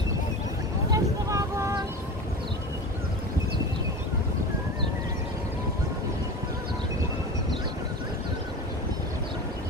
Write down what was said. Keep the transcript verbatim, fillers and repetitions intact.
Catch the bubbles.